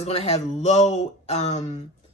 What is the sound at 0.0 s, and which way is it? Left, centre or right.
Speech, left.